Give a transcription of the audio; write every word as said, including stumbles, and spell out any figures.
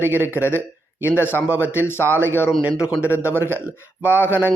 இருக்கிறது. இந்த சம்பவத்தில் சாலையோரம் நின்று கொண்டிருந்தவர்கள் வாகனங்கள்.